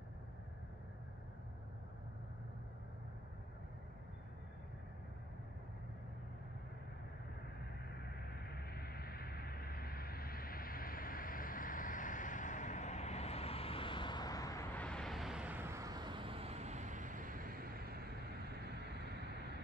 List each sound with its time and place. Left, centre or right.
8.5 s vehicle: left; by 19.3 s right